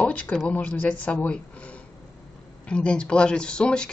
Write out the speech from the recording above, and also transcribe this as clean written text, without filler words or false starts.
Его можно взять с собой. Где-нибудь положить в сумочке.